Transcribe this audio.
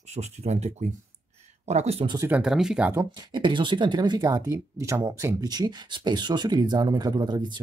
sostituente qui. Ora, questo è un sostituente ramificato e per i sostituenti ramificati, diciamo semplici, spesso si utilizza la nomenclatura tradizionale.